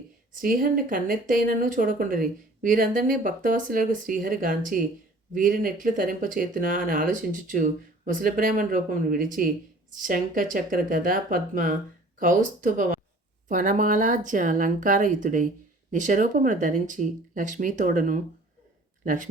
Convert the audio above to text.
శ్రీహరిని కన్నెత్తైనను చూడకుండిరి. వీరందరినీ భక్తవత్సలుడు శ్రీహరి గాంచి వీరినెట్లు తరింపచేతునా అని ఆలోచించుచు ముసలి బ్రాహ్మణ రూపమును విడిచి శంఖ చక్ర గదా పద్మ కౌస్తుభ వనమాలాజ్య అలంకారయుతుడై నిశరూపమును ధరించి లక్ష్మీతోడను.